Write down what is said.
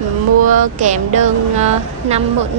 Mua kèm đơn 5.